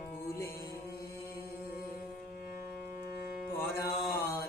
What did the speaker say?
কুলে। পরাণ।